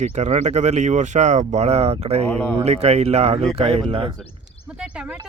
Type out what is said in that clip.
ಈ ಕರ್ನಾಟಕದಲ್ಲಿ ಈ ವರ್ಷ ಭಾಳ ಕಡೆ ಹುರುಳಿಕಾಯಿ ಇಲ್ಲ, ಹಾಗಲಕಾಯಿ ಇಲ್ಲ. ಸರಿ. ಮತ್ತೆ ಟೊಮೆಟೊ.